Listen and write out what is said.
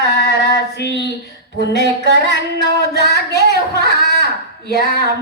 राशी. पुणेकरांनो जागे व्हा या.